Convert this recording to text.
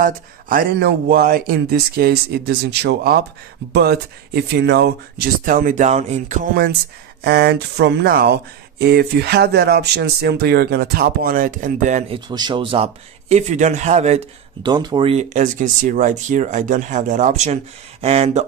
I don't know why in this case it doesn't show up, but if you know, just tell me down in comments. And from now, if you have that option, simply you're gonna tap on it and then it will shows up. If you don't have it, don't worry, as you can see right here, I don't have that option. And the